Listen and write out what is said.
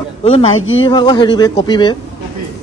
এইটো নাইকি ভাগৰ হেৰি বে, কপি বে।